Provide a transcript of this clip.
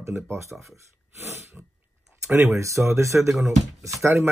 In the post office. Anyway, so they said they're gonna study.